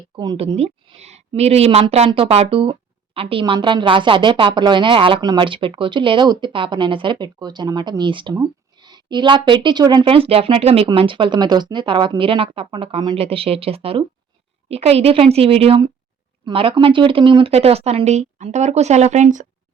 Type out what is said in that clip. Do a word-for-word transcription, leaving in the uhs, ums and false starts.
ఎక్కువ ఉంటుంది. మీరు ఈ మంత్రాంతో పాటు, అంటే ఈ మంత్రాన్ని రాసి అదే పేపర్లో అయినా యాలకులను మడిచి పెట్టుకోవచ్చు, లేదా ఉత్తి పేపర్నైనా సరే పెట్టుకోవచ్చు అనమాట, మీ ఇష్టము. ఇలా పెట్టి చూడండి ఫ్రెండ్స్, డెఫినెట్గా మీకు మంచి ఫలితం అయితే వస్తుంది. తర్వాత మీరే నాకు తప్పకుండా కామెంట్లు అయితే షేర్ చేస్తారు. ఇక ఇదే ఫ్రెండ్స్ ఈ వీడియో. మరొక మంచి వీడియోతో మీ ముందుకైతే వస్తానండి. అంతవరకు సెలవు ఫ్రెండ్స్.